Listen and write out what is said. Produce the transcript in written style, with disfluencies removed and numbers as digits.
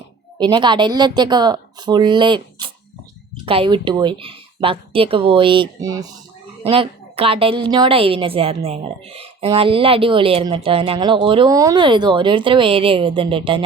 പിന്നെ കടലിലെത്തിയൊക്കെ ഫുള്ള് കൈവിട്ടു പോയി, ഭക്തിയൊക്കെ പോയി. അങ്ങനെ കടലിനോടായി പിന്നെ ചേർന്ന് ഞങ്ങൾ. നല്ല അടിപൊളിയായിരുന്നു കേട്ടോ. ഞങ്ങൾ ഓരോന്നും എഴുതും, ഓരോരുത്തരുടെ പേര് എഴുതുന്നുണ്ട് കേട്ടോ.